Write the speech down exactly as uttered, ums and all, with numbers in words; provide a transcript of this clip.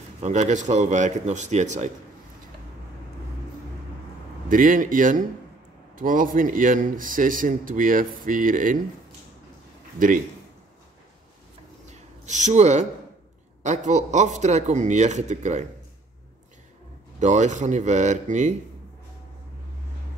Dan kyk ons gou hoe werk dit nog steeds uit. drie en een, twaalf en een, ses en twee, vier en drie. So, ek wil aftrek om nege te kry. Daai gaan nie werk nie.